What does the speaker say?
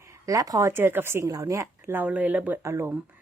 และพอเจอกับสิ่งเหล่านี้เราเลยระเบิดอารมณ์